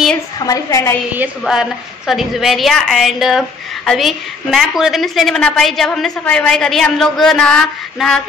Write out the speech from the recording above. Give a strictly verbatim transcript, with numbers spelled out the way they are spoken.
हमारी friend I हुई है सुबह, सॉरी जुबेरिया। एंड अभी मैं पूरे दिन इसलिए नहीं बना पाई, जब हमने सफाई वफाई करी, हम लोग नहा नहा।